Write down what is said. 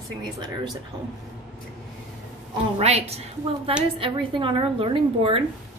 These letters at home. All right, well, that is everything on our learning board.